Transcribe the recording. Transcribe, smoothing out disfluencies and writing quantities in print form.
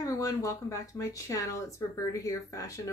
Everyone, welcome back to my channel. It's Roberta here, Fashion.